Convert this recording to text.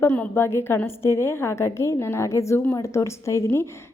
ಮಬ್ಬಾಗಿ ಕಾಣಿಸ್ತಿದೆ, ಹಾಗಾಗಿ ನಾನು ಹಾಗೆ ಝೂಮ್ ಮಾಡಿ ತೋರಿಸ್ತಾ ಇದ್ದೀನಿ.